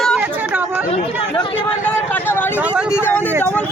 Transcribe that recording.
লক্ষ্মী ভান্ডারের টাকা বাড়িয়ে দিয়েছে, দিদি আমাদের ডবল।